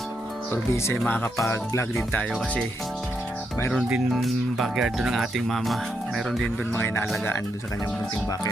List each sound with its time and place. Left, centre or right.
0.5 s speech: left
1.5 s speech: left
3.8 s speech: centre
4.1 s speech: centre
6.7 s speech: left